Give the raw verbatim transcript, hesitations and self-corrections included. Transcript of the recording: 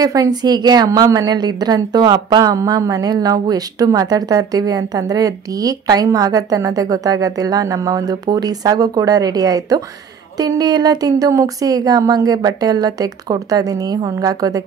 Friends, ಹೀಗೆ ಅಮ್ಮ ಮನೇಲಿ ಇದ್ರಂತೂ ಅಪ್ಪ ಅಮ್ಮ ಮನೇಲಿ ನಾವು ಎಷ್ಟು ಮಾತಾಡ್ತಾ ಇರ್ತೀವಿ ಅಂತಂದರೆ ಅದು ಈಗ ಟೈಮ್ ಆಗತ್ತೆ ಅನ್ನೋದೇ ಗೊತ್ತಾಗೋದಿಲ್ಲ. ನಮ್ಮ ಒಂದು ಪೂರಿ ಸಾಗು ಕೂಡ ರೆಡಿ ಆಯಿತು. ತಿಂಡಿ ಎಲ್ಲ ತಿಂದು ಮುಗಿಸಿ ಈಗ ಅಮ್ಮಂಗೆ ಬಟ್ಟೆ ಎಲ್ಲ ತೆಗೆದು ಕೊಡ್ತಾ ಇದ್ದೀನಿ ಒಣಗಾಕೋದಕ್ಕೆ.